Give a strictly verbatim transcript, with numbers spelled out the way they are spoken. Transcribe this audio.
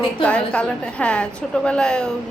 গায়ের কালারটা, হ্যাঁ, ছোটোবেলায়।